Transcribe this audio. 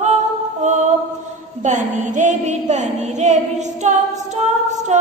Hop, hop. Bunny rabbit, bunny rabbit, stop, stop, stop.